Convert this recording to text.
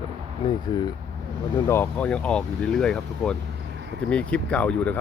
นี่คือต้นดอกก็ยังออกอยู่เรื่อยๆครับทุกคน มันจะมีคลิปเก่าอยู่นะครับ